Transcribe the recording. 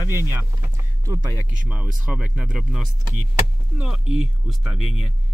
Ustawienia. Tutaj jakiś mały schowek na drobnostki. No i ustawienie.